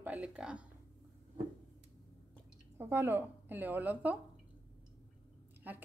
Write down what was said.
Υλικά. Θα βάλω ελαιόλαδο.